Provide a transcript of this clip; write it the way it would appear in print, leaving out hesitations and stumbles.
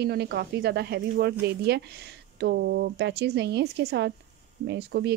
इन्होंने काफ़ी ज़्यादा हैवी वर्क दे दिया है, तो पैचेस नहीं है इसके साथ। मैं इसको भी।